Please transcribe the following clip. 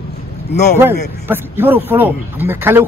Non, mais parce que i b'a dɔn fɔlɔ a tun bɛ kale.